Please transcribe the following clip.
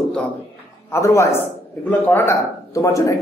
করতে হবে, আদারওয়াইজ এগুলো করাটা তোমার জন্য।